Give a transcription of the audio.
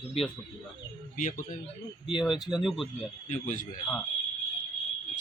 বৃহস্পতিবার। বিয়ে কোথায় হয়েছিল? বিয়ে হয়েছিল নিউ কোচবিহারে। নিউ কোচবিহার। হ্যাঁ।